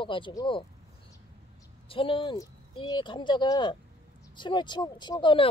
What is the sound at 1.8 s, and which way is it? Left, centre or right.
Speech, left.